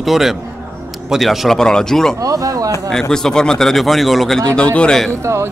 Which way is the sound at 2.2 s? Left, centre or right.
Right.